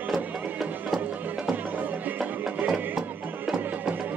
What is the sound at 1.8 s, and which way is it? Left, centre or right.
Music, right.